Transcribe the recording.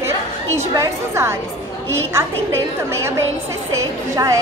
Em diversas áreas e atendendo também a BNCC, que já é